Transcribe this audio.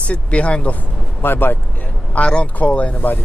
Sit behind of my bike. I don't call anybody.